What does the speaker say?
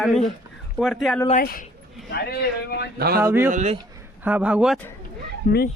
आम्ही वरती आलेलो आहे. हा व्ह्यू, हा भागवत, मी.